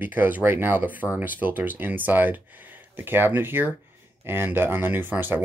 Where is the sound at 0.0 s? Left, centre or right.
Right.